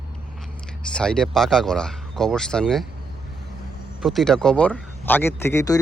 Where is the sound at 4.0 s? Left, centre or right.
Centre.